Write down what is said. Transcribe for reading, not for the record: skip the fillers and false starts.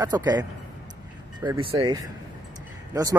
That's okay. It's better be safe. No smoke.